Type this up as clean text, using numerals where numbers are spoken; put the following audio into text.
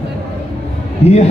Hier.